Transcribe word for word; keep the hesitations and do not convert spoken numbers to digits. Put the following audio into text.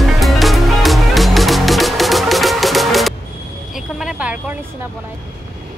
এইখন মানে পাৰ্কৰ নিচিনা বনাই।